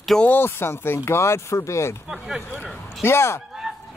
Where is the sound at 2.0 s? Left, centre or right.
Centre.